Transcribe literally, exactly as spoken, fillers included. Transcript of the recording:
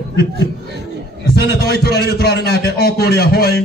Senator wa itũra rĩrĩ tũrarĩ nake o kũrĩa Hwaĩ.